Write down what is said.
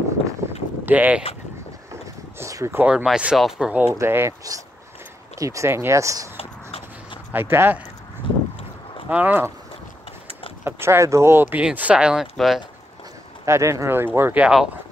day. Just record myself for a whole day and just keep saying yes. Like that. I don't know. I've tried the whole being silent, but that didn't really work out.